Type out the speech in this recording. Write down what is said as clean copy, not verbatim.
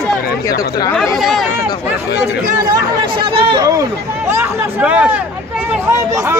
يا دكتور عامل إيه؟ أحلى رجاله وأحلى شباب وأحلى شباب وبنحب.